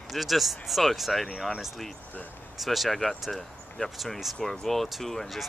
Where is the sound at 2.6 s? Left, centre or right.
Centre.